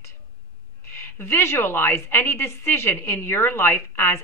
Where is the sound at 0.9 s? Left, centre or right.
Left.